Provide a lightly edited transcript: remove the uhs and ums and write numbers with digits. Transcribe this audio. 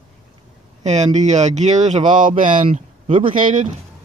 And the gears have all been lubricated.